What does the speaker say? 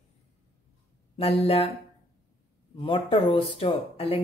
നല്ല മുട്ട റോസ്റ്റോ അല്ലെങ്കിൽ.